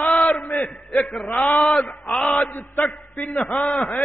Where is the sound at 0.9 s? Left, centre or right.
Centre.